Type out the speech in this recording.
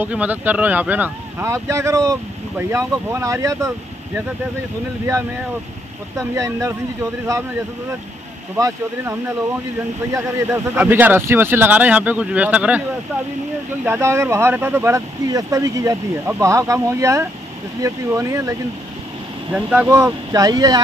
की मदद कर रहे हो यहाँ पे ना? हाँ, अब क्या करो, भैयाओं को फोन आ रहा है तो जैसे तैसे सुनील भैया, मैं और उत्तम भैया, इंदर सिंह जी चौधरी साहब ने जैसे तैसे सुभाष चौधरी ने हमने लोगों की जनसंख्या करके इधर से। अभी क्या रस्सी वस्सी लगा रहे हैं यहाँ पे, कुछ व्यवस्था करें? व्यवस्था अभी नहीं है, क्योंकि ज़्यादा अगर बहाव रहता तो भरत की व्यवस्था भी की जाती है। अब बहाव कम हो गया है इसलिए इतनी वो नहीं है, लेकिन जनता को चाहिए यहाँ।